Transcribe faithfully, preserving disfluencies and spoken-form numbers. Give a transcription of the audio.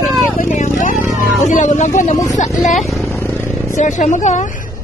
ꯑꯩꯈꯣꯏ ꯃꯌꯥꯝꯒ ꯍꯧꯖꯤꯛ ꯂꯥꯡꯒꯣꯜ ꯑꯃꯨꯛ ꯆꯠꯂꯦ ꯆꯔꯆ ꯑꯃꯒ।